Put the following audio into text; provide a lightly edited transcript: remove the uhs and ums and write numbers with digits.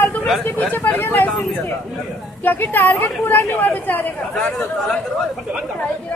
फालतू में इसके पीछे पड़ गया लाइसेंस के, क्योंकि टारगेट पूरा नहीं हुआ बेचारे का।